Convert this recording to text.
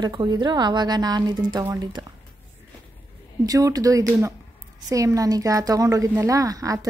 ಹೋಗಿದ್ರು, ಆವಾಗ ನಾನು ಇದನ್ನು ತೊಗೊಂಡಿದ್ದು. ಜೂಟ್ದು ಇದೂ ಸೇಮ್ ನಾನೀಗ ತೊಗೊಂಡೋಗಿದ್ನಲ್ಲ ಆ.